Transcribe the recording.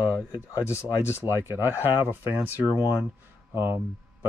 I just like it. I have a fancier one, but